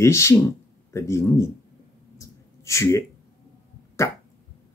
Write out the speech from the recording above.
性的灵敏、觉感。